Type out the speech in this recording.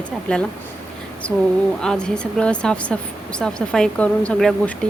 आहे आपल्याला. सो आज हे सगळं साफसफाई करून सगळ्या गोष्टी.